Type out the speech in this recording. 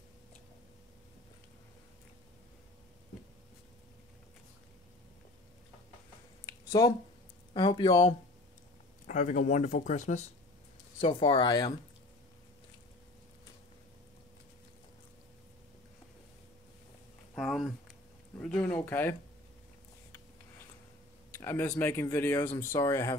So, I hope you all are having a wonderful Christmas. So far, I am. We're doing okay. I miss making videos. I'm sorry I haven't.